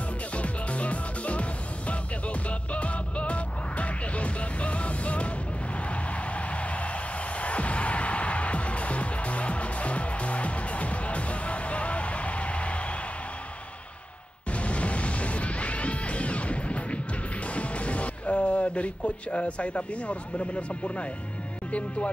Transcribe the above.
Dari coach Said Tapi ini harus benar-benar sempurna ya. Tim tuan.